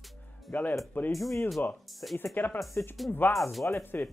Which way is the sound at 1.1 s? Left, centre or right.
Centre.